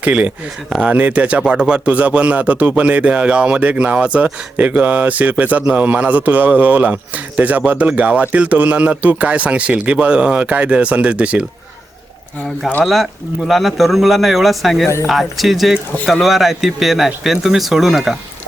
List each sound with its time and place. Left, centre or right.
0.0 s speech: centre
12.8 s a man's voice: centre